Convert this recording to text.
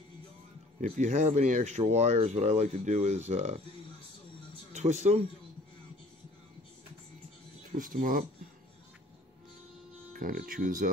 If you have any extra wires, what I like to do is twist them up, kind of choose